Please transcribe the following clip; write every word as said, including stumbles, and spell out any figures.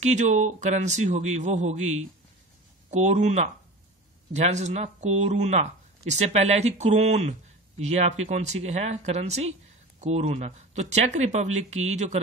की जो करेंसी होगी वो होगी कोरुना। ध्यान से सुनना, कोरुना। इससे पहले आई थी क्रोन, ये आपकी कौन सी है करेंसी? कोरुना। तो चेक रिपब्लिक की जो।